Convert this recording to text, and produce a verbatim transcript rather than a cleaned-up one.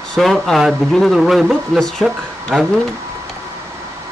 So uh, the unit already boot. Let's check. Admin.